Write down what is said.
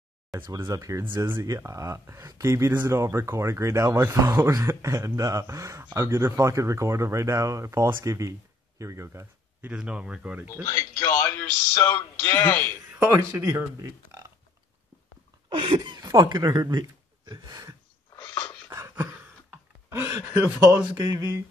Guys, what is up here? It's Zizzy. KB doesn't know I'm recording right now on my phone, and I'm gonna fucking record him right now. False KB. Here we go, guys. He doesn't know I'm recording. Oh my god, you're so gay! Oh shit, he heard me. He fucking heard me. False KB.